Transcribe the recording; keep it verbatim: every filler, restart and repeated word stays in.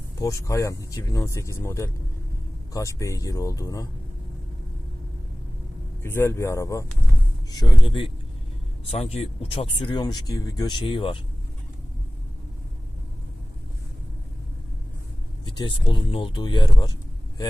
Porsche Cayenne iki bin on sekiz model, kaç beygir olduğunu. Güzel bir araba. Şöyle bir sanki uçak sürüyormuş gibi bir göşeği var. Vites kolunun olduğu yer var.